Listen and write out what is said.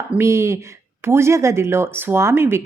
మీ పూజ గదిలో స్వామి.